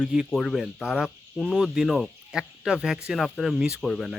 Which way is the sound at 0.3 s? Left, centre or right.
Centre.